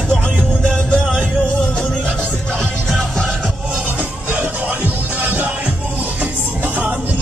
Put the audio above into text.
عيونه بعيوني.